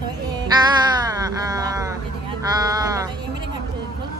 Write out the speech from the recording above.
ตัวเอง อ่า เป็นอย่างนั้น อ่า ตัวเองไม่ได้แข่งอื่น